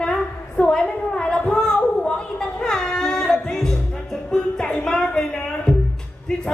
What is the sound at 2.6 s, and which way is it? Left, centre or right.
Music, centre.